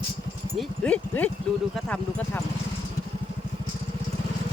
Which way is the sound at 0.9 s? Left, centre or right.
Centre.